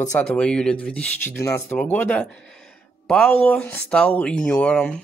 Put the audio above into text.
20 июля 2012 года Пауло стал юниором.